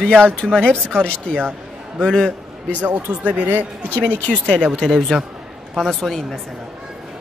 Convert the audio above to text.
Riyal, tümen hepsi karıştı ya. Bölü bize 30'da biri 2200 TL bu televizyon. Panasonic'in mesela.